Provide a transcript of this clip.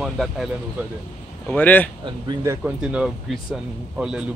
On that island over there. Over there? And bring their container of grease and all the.